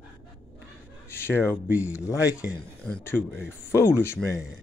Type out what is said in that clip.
shall be likened unto a foolish man.